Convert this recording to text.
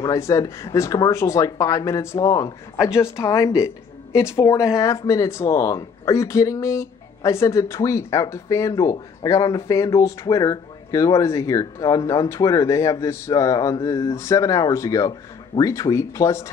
When I said this commercial's like 5 minutes long, I just timed it. It's 4.5 minutes long. Are you kidding me? I sent a tweet out to FanDuel. I got onto FanDuel's Twitter, because what is it here? On Twitter, they have this on 7 hours ago. Retweet plus